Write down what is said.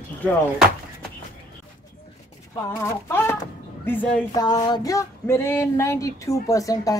जाओ। पापा, रिजल्ट आ गया, मेरे 92% आए।